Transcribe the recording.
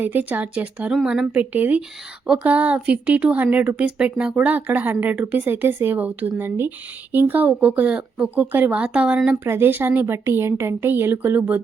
అయితే చార్జ్ చేస్తారు. మనం పెట్టేది ఒక 50 to 100 rupees పెట్టినా కూడా అక్కడ 100 రూపీస్ అయితే సేవ్ అవుతుందండి. ఇంకా ఒక్కొక్కరి వాతావరణం ప్రదేశాన్ని బట్టి ఏంటంటే ఎలుకలు.